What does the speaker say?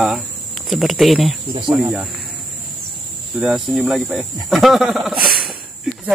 Seperti ini. Pulih ya. Sudah senyum lagi, Pak ya.